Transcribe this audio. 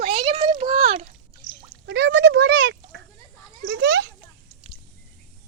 এর মধ্যে ভর, ওটার মধ্যে ভরে দিদি।